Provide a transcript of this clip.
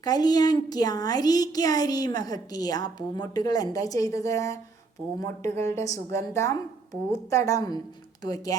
കലിയാൻ carry carry മെഹക്കി. ആ പൂമൊട്ടുകൾ എന്താ ചെയ്തത്? പൂമൊട്ടുകളുടെ സുഗന്ധം പൂത്തടം.